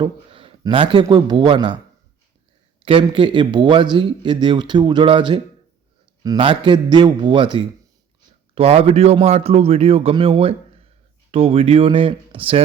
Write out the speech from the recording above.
ના કે કોઈ ભુવાના. કેમ કે એ ભુવાજી એ દેવથી ઉજળા છે, ના કે દેવ ભુવાથી. તો આ વિડીયોમાં આટલો. વિડીયો ગમ્યો હોય તો વિડીયોને શેર.